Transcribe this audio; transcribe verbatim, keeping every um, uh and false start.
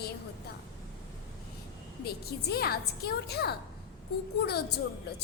হোতা। দেখি যে আজকে ওঠা কুকুরও চড়ল।